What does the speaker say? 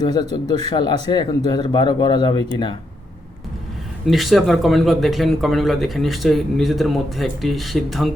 2014 সাল আছে, এখন 2012 করা যাবে কি না? নিশ্চয়ই আপনার কমেন্টগুলো দেখলেন, কমেন্টগুলো দেখে নিশ্চয়ই নিজেদের মধ্যে একটি সিদ্ধান্ত।